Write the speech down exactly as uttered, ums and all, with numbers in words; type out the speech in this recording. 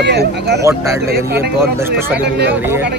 भूख बहुत टाइट लग रही है, बहुत लशपश वाली भूख लग रही है।